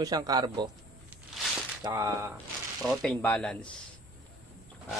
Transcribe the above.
Siyang carbo. Tsaka protein balance.